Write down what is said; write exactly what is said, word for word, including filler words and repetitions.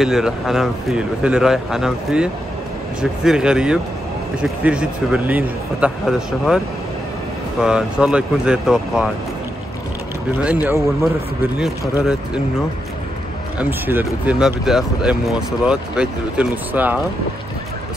اللي راح أنام فيه، الأوتيل اللي رايح أنام فيه شيء كثير غريب، شيء كثير جديد في برلين، فتح هذا الشهر، فان شاء الله يكون زي التوقعات. بما اني أول مرة في برلين قررت انه امشي للاوتيل، ما بدي اخذ اي مواصلات، بعيد الأوتيل نص ساعة. بس.